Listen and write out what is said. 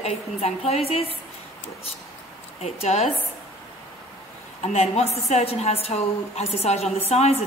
Opens and closes, which it does. And then once the surgeon has decided on the size of